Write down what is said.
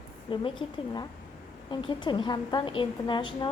หรือไม่คิดถึงละ ยังคิดถึง Hampton International.